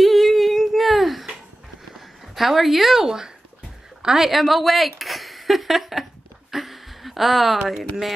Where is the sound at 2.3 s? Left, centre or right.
Centre.